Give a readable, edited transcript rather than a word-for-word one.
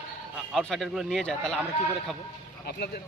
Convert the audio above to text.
আউটসাইডারগুলো নিয়ে যায়, তাহলে আমরা কী করে খাবো? আপনাদের।